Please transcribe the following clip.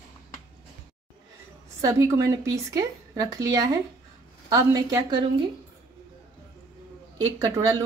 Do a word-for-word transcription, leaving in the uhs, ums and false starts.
सभी को मैंने पीस के रख लिया है। अब मैं क्या करूँगी, एक कटोरा लूँगी।